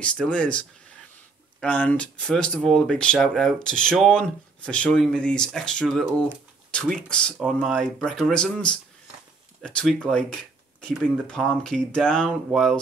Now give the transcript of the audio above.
He still is. And first of all, a big shout out to Sean for showing me these extra little tweaks on my Brecherisms. A tweak like keeping the palm key down while